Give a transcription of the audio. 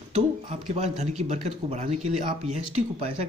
तो आपके पास धन की बरकत को बढ़ाने के लिए आप यह सटीक उपाय ऐसा।